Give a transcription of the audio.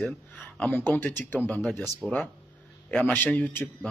À mon compte TikTok Mbanga Diaspora et à ma chaîne YouTube.